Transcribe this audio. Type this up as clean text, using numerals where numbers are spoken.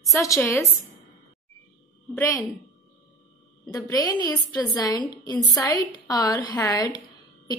Such as brain. The brain is present inside our head. It